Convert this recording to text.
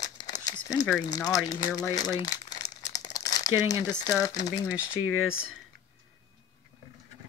She's been very naughty here lately. Getting into stuff and being mischievous.